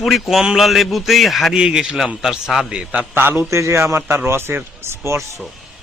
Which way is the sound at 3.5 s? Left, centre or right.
Right.